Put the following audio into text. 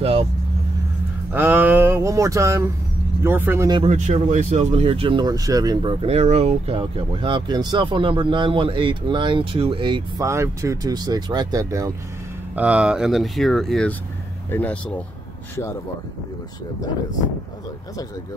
So, one more time, your friendly neighborhood Chevrolet salesman here, Jim Norton Chevy in Broken Arrow, Kyle Cowboy Hopkins. Cell phone number 918-928-5226. Write that down. And then here is a nice little shot of our dealership. That's actually a good